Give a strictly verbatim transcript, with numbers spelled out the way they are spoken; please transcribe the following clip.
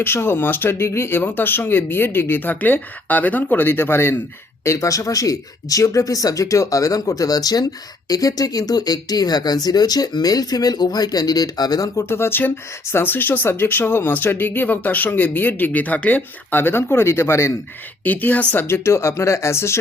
সহ master degree এবং তার সঙ্গে B Ed degree থাকলে আবেদন করে দিতে পারেন। এর পাশাপাশি জিওগ্রাফি সাবজেক্টেও আবেদন করতে পারছেন। এক্ষেত্রে কিন্তু একটি ভ্যাকান্সি রয়েছে। মেল ফিমেল উভয় ক্যান্ডিডেট আবেদন করতে পারছেন। সংশ্লিষ্ট সাবজেক্ট সহ মাস্টার ডিগ্রি এবং তার সঙ্গে B Ed degree থাকলে আবেদন করে দিতে পারেন। ইতিহাস সাবজেক্টেও আপনারা অ্যাসিস্ট্যান্ট।